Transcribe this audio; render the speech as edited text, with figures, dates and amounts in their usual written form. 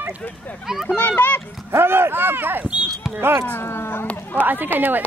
Come on, Bex. Head it! Okay. Bex. Well, I think I know it.